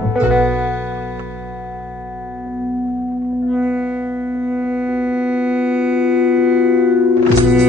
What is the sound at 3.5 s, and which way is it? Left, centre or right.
Music, centre.